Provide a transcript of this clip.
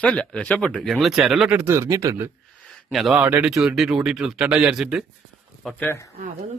രക്ഷപ്പെട്ട് ഞങ്ങള് ചിരലൊക്കെ എടുത്ത് എറിഞ്ഞിട്ടുണ്ട്. ഇനി അഥവാ അവിടെ ചുരുട്ടി കൂടിയിട്ട് ഇട്ടണ്ട വിചാരിച്ചിട്ട്. ഓക്കെ. അതൊന്നും.